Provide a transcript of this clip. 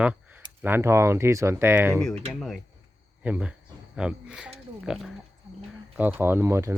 นาะร้านทองที่สวนแตง เจ๊หมิวเจ๊เหมย เห็นไหมครับ ต้องดู ก็ จำไม่ได้ ก็ขออนุโมทนา